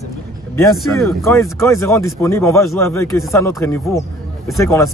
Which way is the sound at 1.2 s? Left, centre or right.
Centre.